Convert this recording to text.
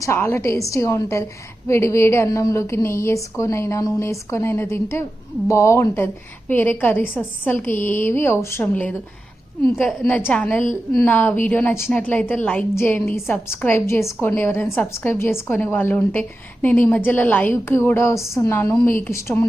చాలా టేస్టీగా ఉంటుంది. వేడి వేడి అన్నంలోకి నెయ్యి వేసుకొని అయినా నూనె వేసుకొని అయినా తింటే బాగుంటుంది. వేరే కర్రీస్ అస్సలకి ఏవి అవసరం లేదు. ఇంకా నా ఛానల్, నా వీడియో నచ్చినట్లయితే లైక్ చేయండి, సబ్స్క్రైబ్ చేసుకోండి. ఎవరైనా సబ్స్క్రైబ్ చేసుకునే వాళ్ళు ఉంటే. నేను ఈ మధ్యలో లైవ్కి కూడా వస్తున్నాను, మీకు ఇష్టం.